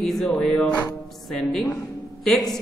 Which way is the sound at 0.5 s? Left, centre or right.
Centre.